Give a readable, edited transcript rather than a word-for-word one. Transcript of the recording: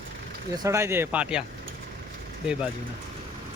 એ સડાઈ દે પાટિયા બે બાજુના.